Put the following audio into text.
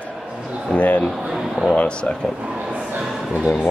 And then, hold on a second. And then